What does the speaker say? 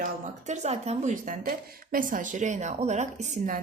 Almaktır. Zaten bu yüzden de mesajcı RNA olarak isimlendirilir.